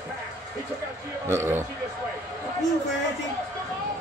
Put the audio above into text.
Uh-oh. Move, Randy.